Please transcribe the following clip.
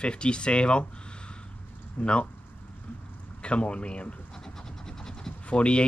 57. No. Come on, man. 48.